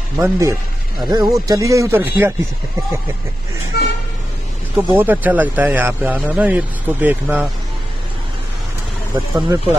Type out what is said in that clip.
मंदिर। अरे वो चली गई उतर के गाड़ी से। इसको बहुत अच्छा लगता है यहाँ पे आना ना, ये इसको देखना। बचपन में पढ़ा।